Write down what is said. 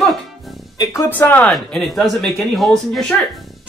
Look, it clips on and it doesn't make any holes in your shirt.